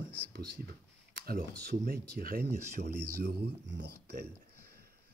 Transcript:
C'est possible. Alors, sommeil qui règne sur les heureux mortels.